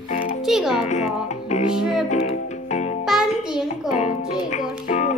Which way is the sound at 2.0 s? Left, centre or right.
Left.